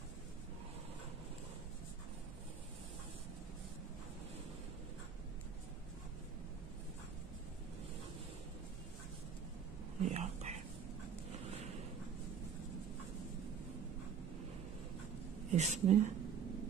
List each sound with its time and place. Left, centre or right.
10.0 s whispering: right
11.3 s a sound: right
15.5 s a woman's voice: right